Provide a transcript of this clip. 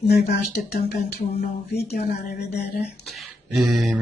Noi vă așteptăm pentru un nou video. La revedere! Et.